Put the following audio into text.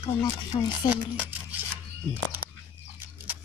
Not for sale.